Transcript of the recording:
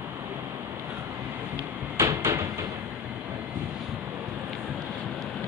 (no speech)